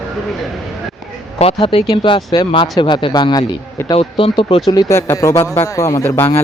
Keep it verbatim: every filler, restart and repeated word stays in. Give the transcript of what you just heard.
কথাতেই কিন্তু আছে মাছে ভাতে বাঙালি। এটা অত্যন্ত প্রচলিত একটা প্রবাদ বাক্য আমাদের বাঙালি।